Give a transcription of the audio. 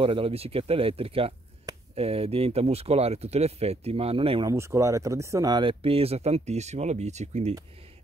Dalla bicicletta elettrica diventa muscolare a tutti gli effetti, ma non è una muscolare tradizionale, pesa tantissimo la bici, quindi.